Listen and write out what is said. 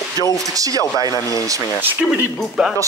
Je hoofd, ik zie jou bijna niet eens meer. Skibidi. Als